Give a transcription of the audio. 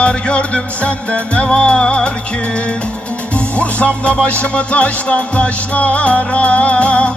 Gördüm sende ne var ki? Vursam da başımı taştan taşlara.